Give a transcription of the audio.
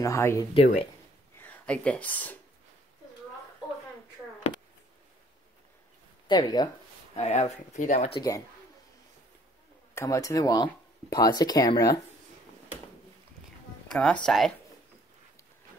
Know how you do it. Like this. There we go. Alright, I'll repeat that once again. Come up to the wall, pause the camera, come outside.